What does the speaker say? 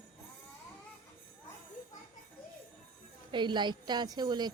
এই লাইটটা আছে বলে।